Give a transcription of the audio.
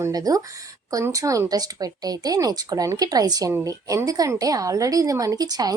ఉండదు. కొంచెం ఇంట్రెస్ట్ పెట్టి అయితే నేర్చుకోవడానికి ట్రై చేయండి. ఎందుకంటే ఆల్రెడీ ఇది మనకి చైన్.